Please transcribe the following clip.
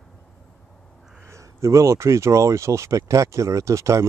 The willow trees are always so spectacular at this time